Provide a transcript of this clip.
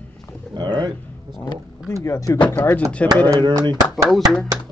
All right. Well, I think you got two good cards, a Tippett All right, and Ernie. Bozer.